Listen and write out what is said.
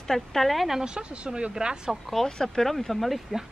Altalena, non so se sono io grassa o cosa, però mi fa male il fianco.